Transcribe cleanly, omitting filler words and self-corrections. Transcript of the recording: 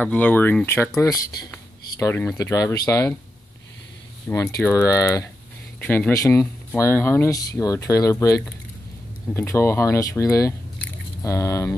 Lowering checklist, starting with the driver's side. You want your transmission wiring harness, your trailer brake and control harness relay,